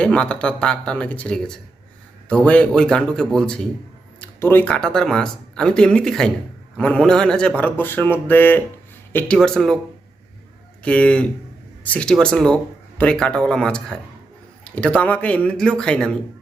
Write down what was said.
মাথাটা তারটা নাকি ছিঁড়ে গেছে। তবে ওই গান্ডুকে বলছি, তোর ওই কাঁটাদার মাছ আমি তো এমনিতেই খাই না। আমার মনে হয় না যে ভারতবর্ষের মধ্যে 80% লোক কি 60% লোক তোর এই কাঁটাওয়ালা মাছ খায়। এটা তো আমাকে এমনি দিলেও খাই না আমি।